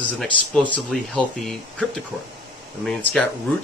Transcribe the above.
Is an explosively healthy Cryptocoryne. I mean, it's got root